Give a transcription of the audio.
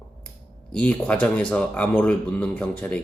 이 과정에서 암호를 묻는 경찰에게.